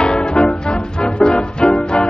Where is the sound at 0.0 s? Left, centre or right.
Centre.